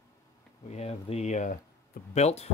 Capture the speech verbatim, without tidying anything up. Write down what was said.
We have the, uh, the belt.